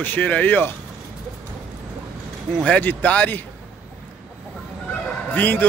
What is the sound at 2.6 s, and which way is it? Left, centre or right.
Speech, centre.